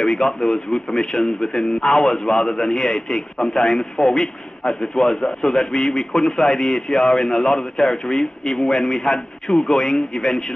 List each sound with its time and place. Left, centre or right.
0.0 s a man's voice: centre
3.3 s a man's voice: centre